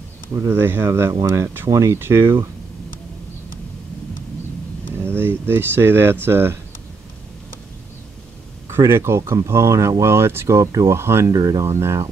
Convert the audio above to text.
What do they have that one at? 22? Yeah, they say that's a critical component. Well, let's go up to 100 on that